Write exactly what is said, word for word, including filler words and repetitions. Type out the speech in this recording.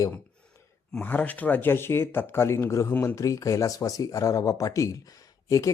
महाराष्ट्र राज्याचे तत्कालीन गृहमंत्री कैलासवासी आर आर आबा पाटील. एके.